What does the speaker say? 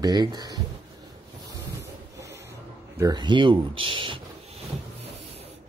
Big. They're huge.